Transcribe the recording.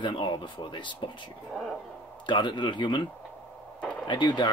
Them all before they spot you. Got it, little human? I do,